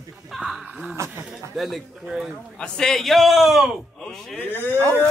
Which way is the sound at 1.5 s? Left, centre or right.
Centre.